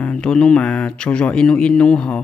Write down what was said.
Nruab hnub mas tsaug zog ib hnub ib hnub ho.